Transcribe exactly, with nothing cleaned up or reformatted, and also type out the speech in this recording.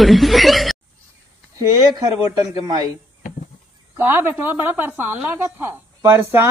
हे खरबोटन के माई। का बेटवा बड़ा परेशान लागत है? परेशान।